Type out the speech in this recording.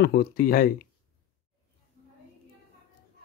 होती है।